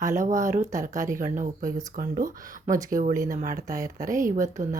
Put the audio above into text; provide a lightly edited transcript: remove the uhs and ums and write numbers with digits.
ಹಲವಾರು ತರಕಾರಿಗಳನ್ನ ಉಪಯೋಗಿಸ್ಕೊಂಡು ಮಜ್ಜಿಗೆ ಹುಳಿನ ಮಾಡ್ತಾ ಇರ್ತಾರೆ. ಇವತ್ತು.